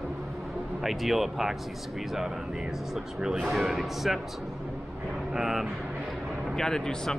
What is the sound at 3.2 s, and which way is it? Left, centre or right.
Speech, centre.